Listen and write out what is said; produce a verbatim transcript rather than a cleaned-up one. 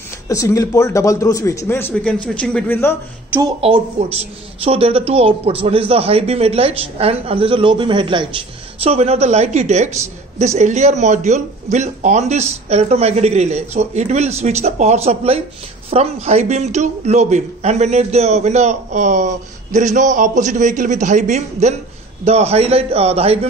The single pole double throw switch means we can switching between the two outputs. So there are the two outputs. One is the high beam headlights and another is the low beam headlights. So whenever the light detects, this L D R module will on this electromagnetic relay. So it will switch the power supply from high beam to low beam. And when it, uh, when the, uh, there is no opposite vehicle with high beam, then the highlight, uh, the high beam.